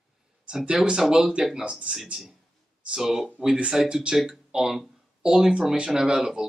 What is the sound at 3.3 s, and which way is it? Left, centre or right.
Speech, centre.